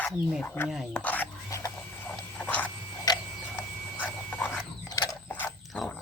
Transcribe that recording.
มันเม็ดใหญ่